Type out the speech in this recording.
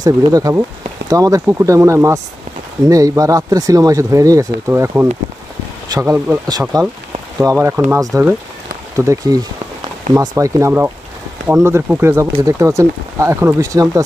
Video দেখাবো। তো আমাদের পুকুরটায় মনে হয় মাছ নেই, বা রাত্রে ছিল মাছ ধরে নিয়ে গেছে। তো এখন সকাল সকাল, তো আবার এখন মাছ ধরবে। তো দেখি মাছ পাই কিনা। আমরা অন্যদের পুকুরে যাবো। যে দেখতে পাচ্ছেন এখনও বৃষ্টি নামতে।